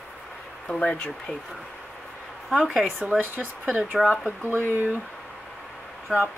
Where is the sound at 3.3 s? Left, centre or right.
Right.